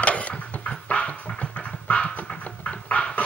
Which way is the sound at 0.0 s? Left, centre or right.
Left.